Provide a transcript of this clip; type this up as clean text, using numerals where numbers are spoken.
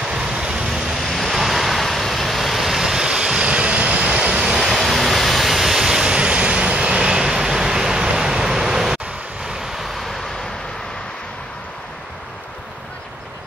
(no speech)